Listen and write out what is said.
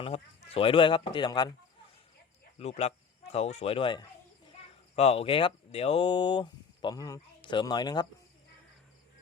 นะครับ สวยด้วยครับที่สำคัญ รูปลักษณ์เขาสวยด้วย ก็โอเคครับ เดี๋ยวผมเสริมหน่อยนึงครับ